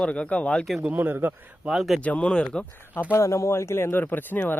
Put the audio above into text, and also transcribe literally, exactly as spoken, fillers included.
இருக்காக்கா வாழ்க்கையும் கும்முன்னு இருக்கும், வாழ்க்கை ஜம்முன்னு இருக்கும். அப்போ தான் நம்ம வாழ்க்கையில் எந்த ஒரு பிரச்சனையும் வராது.